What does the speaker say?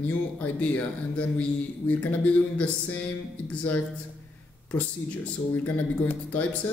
New idea, and then we're gonna be doing the same exact procedure. So we're gonna be going to typeset.